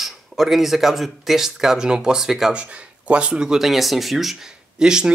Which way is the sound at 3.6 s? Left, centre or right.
Centre.